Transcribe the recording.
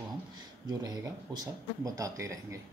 हम जो रहेगा वो सब बताते रहेंगे।